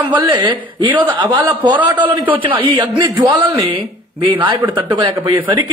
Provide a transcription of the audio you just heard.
వల్లే ఈ రోజు వాళ్ళ పోరాటాల నుంచి వచ్చిన ఈ అగ్ని జ్వాలల్ని మీ నాయకుడు తట్టుకోలేకపోయేసరికి.